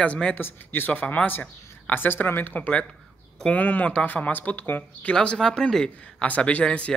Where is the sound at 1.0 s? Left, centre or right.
Left.